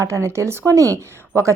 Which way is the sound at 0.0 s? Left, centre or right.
Right.